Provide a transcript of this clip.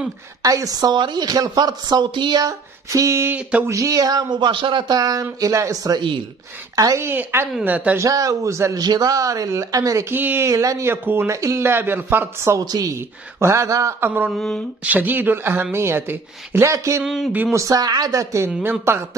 أي الصواريخ الفرط صوتية، في توجيهها مباشرة إلى إسرائيل، أي أن تجاوز الجدار الأمريكي لن يكون إلا بالفرط صوتي، وهذا أمر شديد الأهمية، لكن بمساعدة من تغطية.